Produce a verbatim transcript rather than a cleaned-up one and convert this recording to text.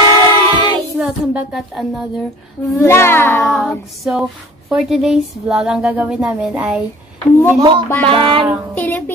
Guys! Welcome back at another vlog. So, for today's vlog, ang gagawin namin ay Mukbang. Filipino.